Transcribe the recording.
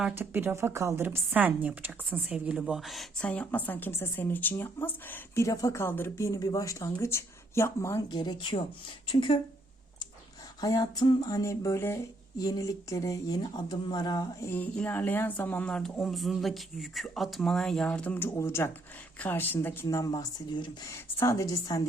Artık bir rafa kaldırıp sen yapacaksın sevgili boğa. Sen yapmazsan kimse senin için yapmaz. Bir rafa kaldırıp yeni bir başlangıç yapman gerekiyor. Çünkü hayatın hani böyle yeniliklere, yeni adımlara, ilerleyen zamanlarda omzundaki yükü atmana yardımcı olacak. Karşındakinden bahsediyorum. Sadece sen.